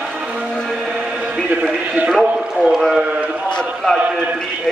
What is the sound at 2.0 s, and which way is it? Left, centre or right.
Speech, centre.